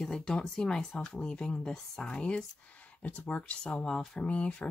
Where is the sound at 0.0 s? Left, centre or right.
Centre.